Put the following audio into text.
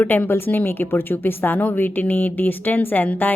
టెంపుల్స్ని మీకు ఇప్పుడు చూపిస్తాను. వీటిని డిస్టెన్స్ ఎంత